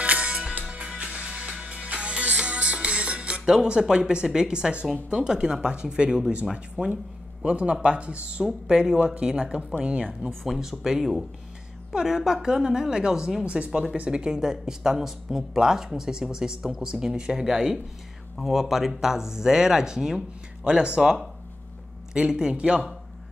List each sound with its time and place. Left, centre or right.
0.0 s music: right
3.8 s speech: centre
7.4 s speech: right
10.4 s speech: centre